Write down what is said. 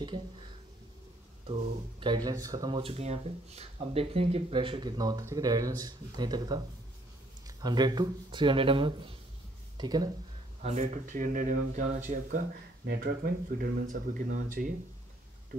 ठीक है, तो गाइडलाइंस ख़त्म हो चुकी हैं यहाँ पे। अब देखते हैं कि प्रेशर कितना होता है, ठीक है। गाइडलाइंस इतने तक था, 100 to 300 mm, ठीक है ना। 100 to 300 mm क्या होना चाहिए आपका नेटवर्क में, फीडर में आपको कितना होना चाहिए?